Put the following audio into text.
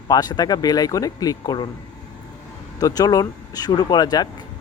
পাশে থাকা বেল আইকনে ক্লিক করুন। তো চলুন শুরু করা যাক।